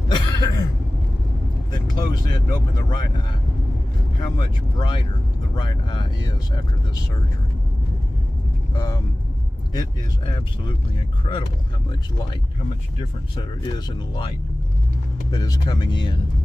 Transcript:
Then close it and open the right eye. How much brighter the right eye is after this surgery. It is absolutely incredible how much light, how much difference there is in light that is coming in.